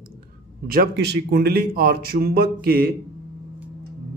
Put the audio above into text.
जब किसी कुंडली और चुंबक के।